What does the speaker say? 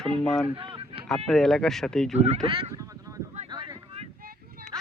সম্মান আপনার এলাকার সাথেই জড়িত।